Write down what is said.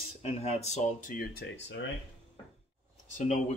And add salt to your taste, all right? So now we're